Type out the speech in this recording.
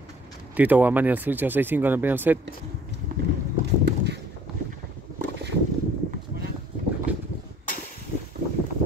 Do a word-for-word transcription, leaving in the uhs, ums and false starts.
Tito Guamani al servicio seis cinco en el primer set.